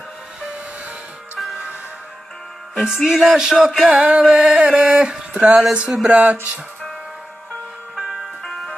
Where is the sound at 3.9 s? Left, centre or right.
Right.